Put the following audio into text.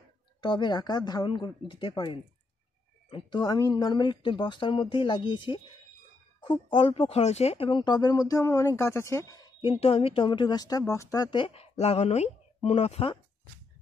টবের আকার ধারণ দিতে পারেন। তো আমি নর্মালি বস্তার মধ্যেই লাগিয়েছি খুব অল্প খরচে, এবং টবের মধ্যেও আমার অনেক গাছ আছে, কিন্তু আমি টমেটো গাছটা বস্তাতে লাগানোই মুনাফা।